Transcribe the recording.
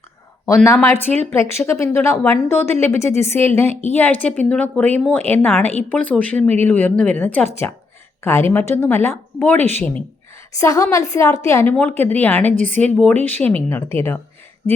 ഒന്നാം ആഴ്ചയിൽ പ്രേക്ഷക പിന്തുണ വൻതോതിൽ ലഭിച്ച ജിസേലിന് ഈ ആഴ്ച പിന്തുണ കുറയുമോ എന്നാണ് ഇപ്പോൾ സോഷ്യൽ മീഡിയയിൽ ഉയർന്നുവരുന്ന ചർച്ച. കാര്യം മറ്റൊന്നുമല്ല, body shaming. സഹമത്സരാർത്ഥി അനുമോൾക്കെതിരെയാണ് Gizele body shaming നടത്തിയത്.